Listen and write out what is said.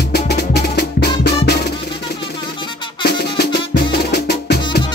(no speech)